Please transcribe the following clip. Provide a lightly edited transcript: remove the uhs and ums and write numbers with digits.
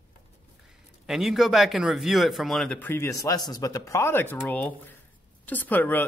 And you can go back and review it from one of the previous lessons, but the product rule, just to put it